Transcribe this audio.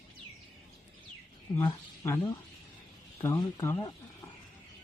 มา มาแล้ว เกาแล้วเกาแล้ว